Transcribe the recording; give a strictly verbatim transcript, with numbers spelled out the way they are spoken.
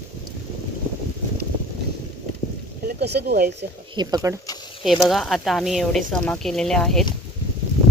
त्याला कसं धुवायचं? हे पकड. हे बघा, आता आम्ही एवढे जमा केलेले आहेत.